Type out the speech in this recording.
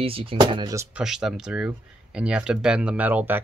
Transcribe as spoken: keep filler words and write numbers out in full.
These you can kinda just push them through, and you have to bend the metal back.